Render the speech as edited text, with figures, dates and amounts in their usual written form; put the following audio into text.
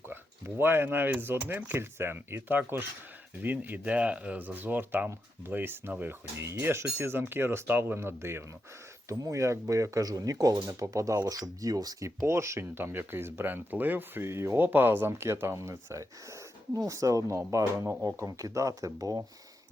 Буває навіть з одним кільцем, і також він іде зазор там близь на виході. Є, що ці замки розставлено дивно. Тому, якби я кажу, ніколи не попадало, щоб діовський поршень, там якийсь бренд лив, і опа, замки там не цей. Ну, все одно бажано оком кидати, бо.